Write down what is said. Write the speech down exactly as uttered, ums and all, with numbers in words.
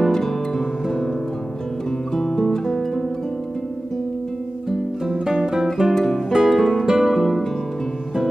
(no speech)